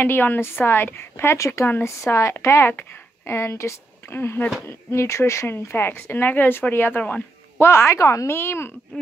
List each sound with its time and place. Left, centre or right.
0.0 s a woman's voice: left
2.7 s speech: left
4.6 s a woman's voice: left
7.0 s a sound: left
7.6 s speech: left
8.3 s speech: left